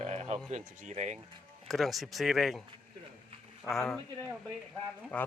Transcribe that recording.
เฮาเครื่อง 14 แรง เครื่อง 14 แรง